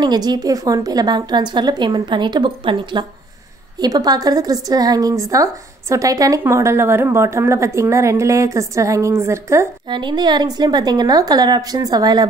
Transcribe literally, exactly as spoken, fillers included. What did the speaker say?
நீங்கள் GPay, ஃபோன்பேல, bank ட்ரான்ஸ்ஃபரில் payment பண்ணிவிட்டு book பண்ணிக்கலாம். இப்போ பார்க்குறது கிறிஸ்டல் ஹேங்கிங்ஸ் தான். ஸோ டைட்டானிக் மாடலில் வரும். பாட்டமில் பார்த்தீங்கன்னா ரெண்டு layer crystal hangings இருக்குது. அண்ட் இந்த இயரிங்ஸ்லேயும் பார்த்தீங்கன்னா colour options available.